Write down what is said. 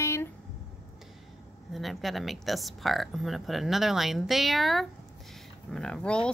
And then I've got to make this part. I'm going to put another line there. I'm going to roll